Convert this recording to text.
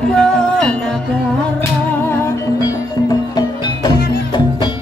Nagara.